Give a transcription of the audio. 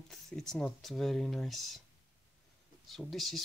It's not very nice. So this is